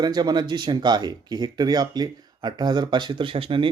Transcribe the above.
शेतकऱ्यांच्या मनात जी शंका आहे की हेक्टरी आपले 18,500 तर शासनाने.